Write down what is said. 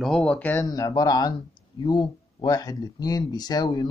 هو كان عبارة عن U 1 ل2 بيساوي.